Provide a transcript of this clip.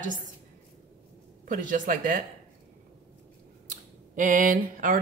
Just put it just like that. And I already